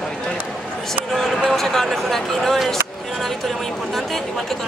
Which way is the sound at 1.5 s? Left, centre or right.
Centre.